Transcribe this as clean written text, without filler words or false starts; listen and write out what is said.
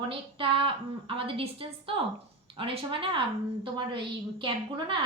অনেকটা আমাদের ডিস্টেন্স তো অনেক সময় না তোমার এই ক্যাবগুলো না।